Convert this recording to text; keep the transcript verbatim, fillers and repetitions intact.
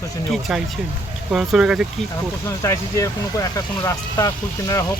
কি চাইছেন প্রশাসনের কাছে? কি এখন প্রশাসন চাইছি যে কোনো একটা কোনো রাস্তা কুলকিনারা হোক।